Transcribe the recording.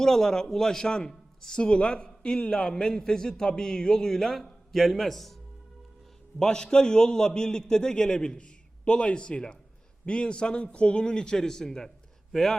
Buralara ulaşan sıvılar illa menfezi tabii yoluyla gelmez. Başka yolla birlikte de gelebilir. Dolayısıyla bir insanın kolunun içerisinden veya